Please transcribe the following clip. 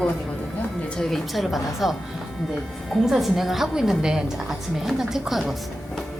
원이거든요. 근데 저희가 입찰을 받아서 이제 공사 진행을 하고 있는데 이제 아침에 현장 체크하러 왔어요.